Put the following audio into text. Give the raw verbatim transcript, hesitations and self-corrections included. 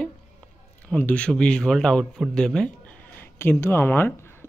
দুশো বিশ volt output দেবে, কিন্তু আমার।